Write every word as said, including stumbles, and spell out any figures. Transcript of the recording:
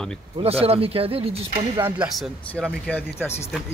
ولا السيراميك هذه اللي disponible عند الحسن، السيراميك هذه تاع système.